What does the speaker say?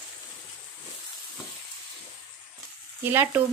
ఇలా 2